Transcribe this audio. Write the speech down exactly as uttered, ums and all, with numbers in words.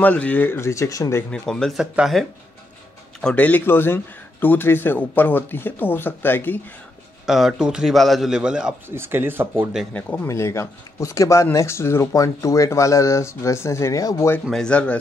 Rejection देखने को मिल सकता है। और daily closing to three से ऊपर होती है तो हो सकता है कि टू थ्री वाला जो लेवल है आप इसके लिए सपोर्ट देखने को मिलेगा। उसके बाद next zero point two eight वाला रेजिस्टेंस एरिया वो एक मेजर।